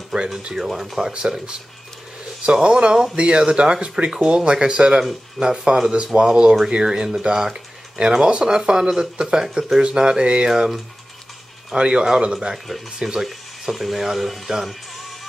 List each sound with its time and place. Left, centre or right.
0.6 s speech: centre
10.5 s speech: centre
11.7 s speech: right; by 14.8 s centre